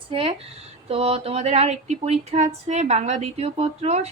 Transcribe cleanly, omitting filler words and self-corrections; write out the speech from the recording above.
তো তোমাদের আর একটি পরীক্ষা আছে বাংলা দ্বিতীয় পত্র।